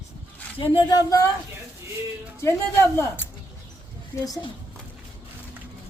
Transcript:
Cennet abla. Cennet abla. Gelsene.